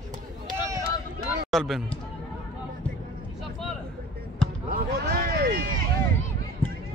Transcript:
Galbenul.